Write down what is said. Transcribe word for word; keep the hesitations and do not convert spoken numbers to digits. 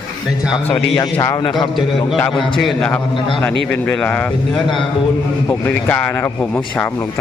ในเช้า ครับสวัสดียามเช้านะครับหลวงตาบุญชื่นนะครับขณะนี้เป็นเวลา เป็นเนื้อนาบุญ หกนาฬิกานะครับผมโมงเช้าหลวงตา